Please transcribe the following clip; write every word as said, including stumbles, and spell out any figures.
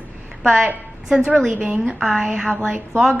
But since we're leaving, I have like vlog